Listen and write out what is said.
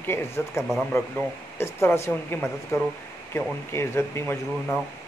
इज़्ज़त का भरम रख लो, इस तरह से उनकी मदद करो कि उनकी इज़्ज़त भी मजरूह ना हो।